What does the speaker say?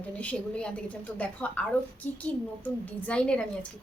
জন্য সেগুলোই আনতে গেছিলাম। তো দেখো আরও কি কি নতুন ডিজাইনের আমি আজকে।